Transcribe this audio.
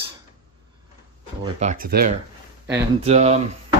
All the way back to there. And